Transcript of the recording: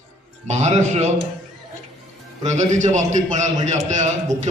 महाराष्ट्र प्रगतीच्या बाबतीत म्हणाल म्हणजे आपल्या मुख्य.